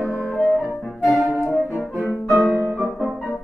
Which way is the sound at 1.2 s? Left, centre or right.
Centre.